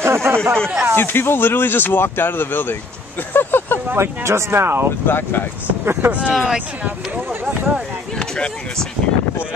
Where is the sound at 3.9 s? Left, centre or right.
Right.